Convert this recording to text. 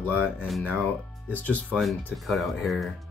A lot, and now it's just fun to cut out hair.